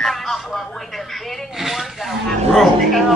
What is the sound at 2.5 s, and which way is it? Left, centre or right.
Speech, centre.